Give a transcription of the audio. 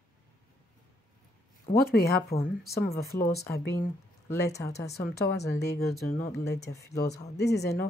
What will happen? Some of the floors are being let out, as some towers in Lagos do not let their floors out. This is enough.